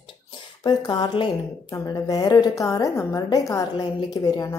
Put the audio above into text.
ഇപ്പോൾ car line, നമ്മളുടെ വേറൊരു കാറ് നമ്മളുടെ കാർ ലൈനിലേക്ക് വരികയാണ്.